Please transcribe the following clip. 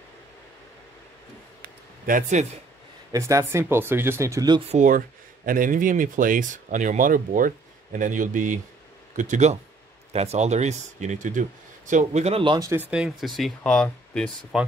That's it. It's that simple. So you just need to look for an NVMe place on your motherboard, and then you'll be good to go. That's all there is you need to do. So we're gonna launch this thing to see how this functions.